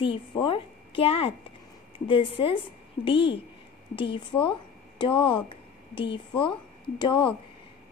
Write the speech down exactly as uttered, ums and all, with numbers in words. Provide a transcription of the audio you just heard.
C for cat. This is D. D for dog. D for dog.